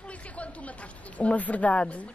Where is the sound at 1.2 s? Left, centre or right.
Left.